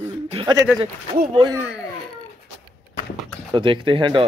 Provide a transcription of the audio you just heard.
अच्छा, ओ भाई, तो देखते हैं।